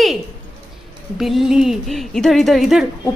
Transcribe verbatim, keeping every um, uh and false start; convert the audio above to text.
बिल्ली इधर इधर इधर।